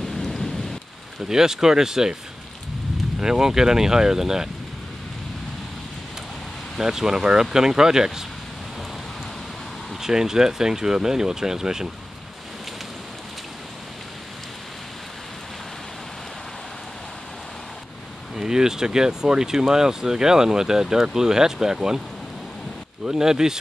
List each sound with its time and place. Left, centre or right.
0.0 s thunder: centre
1.3 s speech: centre
3.2 s speech: centre
6.8 s speech: centre
10.0 s speech: centre
18.3 s speech: centre
23.0 s speech: centre